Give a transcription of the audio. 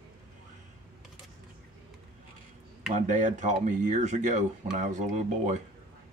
My dad taught me years ago when I was a little boy.